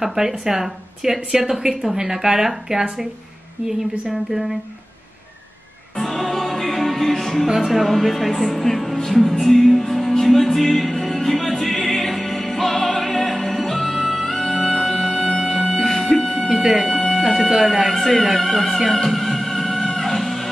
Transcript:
O sea, ciertos gestos en la cara que hace y es impresionante también. Cuando hace la voz esa, ¿viste? ¿Viste? Hace toda la actuación.